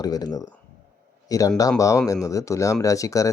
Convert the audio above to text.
വരുന്നത്. ഈ രണ്ടാം ഭാവം എന്നത് തുലാം രാശിക്കാരെ